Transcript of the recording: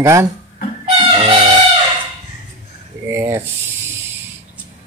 Kan? Oh. Yes.